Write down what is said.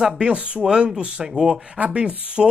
Abençoando, Senhor. Abençoa.